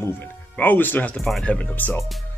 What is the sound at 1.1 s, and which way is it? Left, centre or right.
Speech, centre.